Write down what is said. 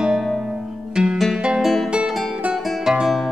(no speech)